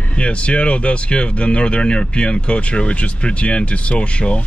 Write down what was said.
Yeah, Seattle does have the Northern European culture, which is pretty antisocial.